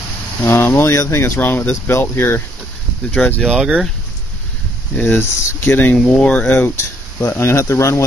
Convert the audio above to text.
Only other thing that's wrong with this belt here that drives the auger is getting wore out, but I'm gonna have to run one.